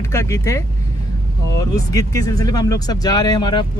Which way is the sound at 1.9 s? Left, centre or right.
Centre.